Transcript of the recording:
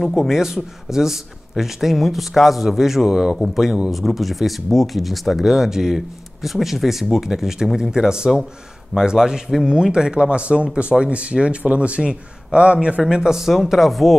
No começo, às vezes a gente tem muitos casos, eu vejo, eu acompanho os grupos de Facebook, de Instagram, principalmente de Facebook, né, que a gente tem muita interação, mas lá a gente vê muita reclamação do pessoal iniciante falando assim: ah, minha fermentação travou.